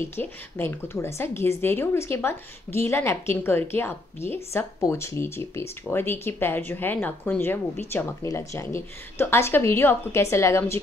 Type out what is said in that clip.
देखिए मैं इनको थोड़ा सा घिस दे रही हूँ और उसके बाद गीला नैपकिन करके आप ये सब पोंछ लीजिए पेस्ट को। और देखिए पैर जो है, नाखून जो है वो भी चमकने लग जाएंगे। तो आज का वीडियो आपको कैसा लगा मुझे।